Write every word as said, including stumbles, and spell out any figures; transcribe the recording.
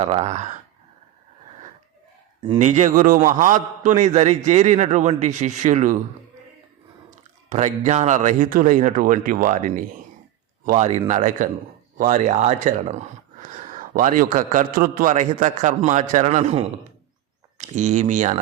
రా నిజగురు మహాత్ముని దరిచేరినటువంటి శిష్యులు ప్రజ్ఞానరహితులైనటువంటి వారిని, వారి నడకను, వారి ఆచరణను, వారి యొక్క కర్తృత్వరహిత కర్మాచరణను ఏమీ అన.